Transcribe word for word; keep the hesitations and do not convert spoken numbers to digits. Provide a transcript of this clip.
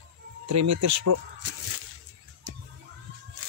three meters bro.